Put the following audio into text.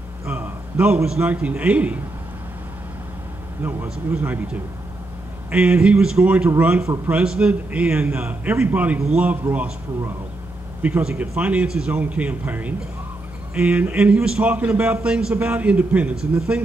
No, it was 1980. No, it wasn't. It was 92. And he was going to run for president, and everybody loved Ross Perot because he could finance his own campaign. And he was talking about things about independence and the things.